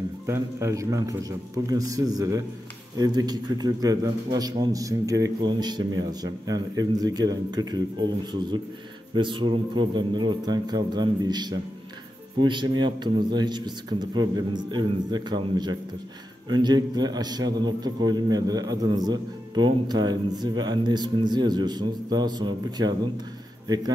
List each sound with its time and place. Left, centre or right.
0.3 s a man's voice: centre